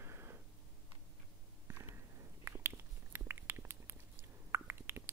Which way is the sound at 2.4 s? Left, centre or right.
Right.